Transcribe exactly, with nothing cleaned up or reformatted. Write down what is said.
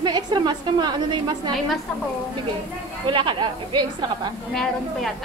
May extra mask ka, ma ano na yung mask natin? May mask ako. Sige. Wala ka na. May extra ka pa? Meron pa yata.